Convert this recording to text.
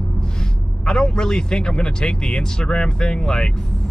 I don't really think I'm gonna take the Instagram thing like